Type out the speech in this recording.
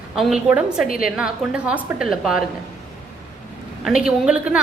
அவங்களுக்கு உடம்பு சரியில்லைன்னா கொண்டு ஹாஸ்பிட்டலில் பாருங்க. அன்னைக்கு உங்களுக்குன்னு.